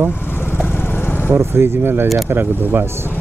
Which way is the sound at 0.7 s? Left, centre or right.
Left.